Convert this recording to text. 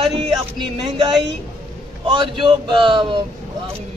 अपनी महंगाई और जो।